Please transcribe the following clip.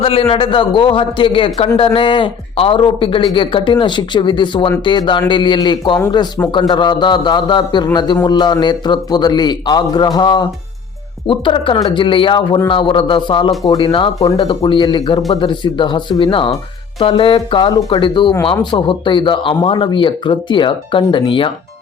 ನಡೆದ ಗೋಹತ್ಯೆಗೆ ಖಂಡನೆ, ಆರೋಪಿಗಳಿಗೆ ಕಠಿಣ ಶಿಕ್ಷೆ ವಿಧಿಸುವಂತೆ ದಾಂಡೇಲಿಯಲ್ಲಿ ಕಾಂಗ್ರೆಸ್ ಮುಖಂಡರಾದ ದಾದಾಪೀರ್ ನದಿಮುಲ್ಲಾ ನೇತೃತ್ವದಲ್ಲಿ ಆಗ್ರಹ. ಉತ್ತರ ಕನ್ನಡ ಜಿಲ್ಲೆಯ ಹೊನ್ನಾವರದ ಸಾಲಕೋಡಿನ ಕೊಂಡದಕುಳಿಯಲ್ಲಿ ಗರ್ಭಧರಿಸಿದ್ದ ಹಸುವಿನ ತಲೆ ಕಾಲು ಕಡಿದು ಮಾಂಸ ಹೊತ್ತೊಯ್ದ ಅಮಾನವೀಯ ಕೃತ್ಯ ಖಂಡನೀಯ.